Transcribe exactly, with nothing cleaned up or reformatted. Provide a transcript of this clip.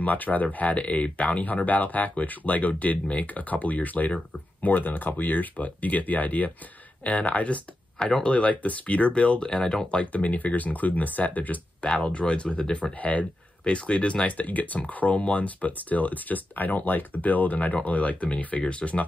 Much rather have had a Bounty Hunter battle pack, which LEGO did make a couple years later, or more than a couple years, but you get the idea. And I just, I don't really like the speeder build, and I don't like the minifigures included in the set. They're just battle droids with a different head. Basically, it is nice that you get some chrome ones, but still, it's just, I don't like the build, and I don't really like the minifigures. There's nothing